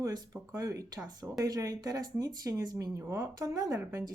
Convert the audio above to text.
Spokoju i czasu, to jeżeli teraz nic się nie zmieniło, to nadal będzie.